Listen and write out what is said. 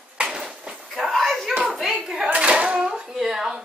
Gosh, you a big girl now. Yeah, I'm.